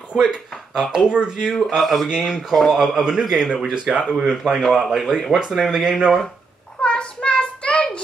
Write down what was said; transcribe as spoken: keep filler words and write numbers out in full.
Quick uh, overview of a game called, of, of a new game that we just got that we've been playing a lot lately. What's the name of the game, Noah? Krosmaster.